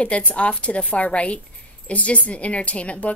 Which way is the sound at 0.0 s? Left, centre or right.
Left.